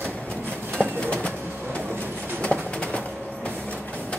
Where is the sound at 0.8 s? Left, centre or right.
Centre.